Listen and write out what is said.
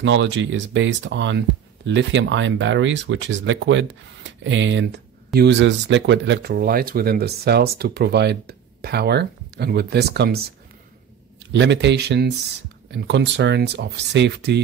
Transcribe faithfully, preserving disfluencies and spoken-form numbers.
Technology is based on lithium ion batteries, which is liquid and uses liquid electrolytes within the cells to provide power. And with this comes limitations and concerns of safety.